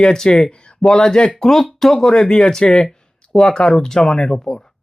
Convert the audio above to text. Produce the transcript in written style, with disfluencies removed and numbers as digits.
দিয়েছে, বলা যায় ক্রুদ্ধ করে দিয়েছে ওয়াকারুজ্জামানের ওপর।